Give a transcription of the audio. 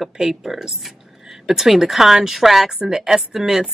Of papers. Between the contracts and the estimates.